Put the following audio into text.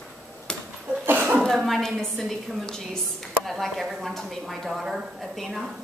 Hello, my name is Cindy Koumoudjis, and I'd like everyone to meet my daughter, Athena.